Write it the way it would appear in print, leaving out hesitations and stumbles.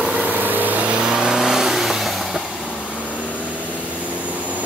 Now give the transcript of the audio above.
(no speech)